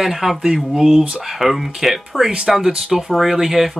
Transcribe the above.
Then have the Wolves home kit. Pretty standard stuff really here from